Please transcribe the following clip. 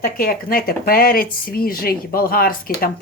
Таке, як, знаєте, перець свіжий, болгарський, там.